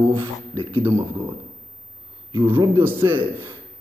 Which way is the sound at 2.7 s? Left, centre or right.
Centre.